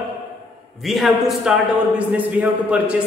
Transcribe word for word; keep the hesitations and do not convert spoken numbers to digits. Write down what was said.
We have to start our business, we have to purchase.